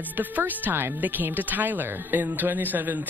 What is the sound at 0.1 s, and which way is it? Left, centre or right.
Speech, right.